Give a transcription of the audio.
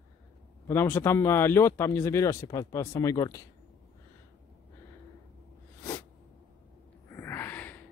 Потому что там лед, там не заберешься по самой горке.